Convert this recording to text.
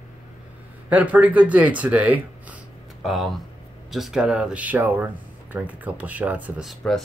Had a pretty good day today. Just got out of the shower and drank a couple shots of espresso.